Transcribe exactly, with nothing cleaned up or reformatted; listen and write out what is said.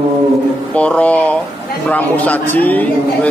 Para pramusaji.